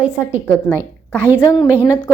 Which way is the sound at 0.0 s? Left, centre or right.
Centre.